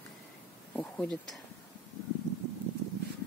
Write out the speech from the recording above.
Уходит.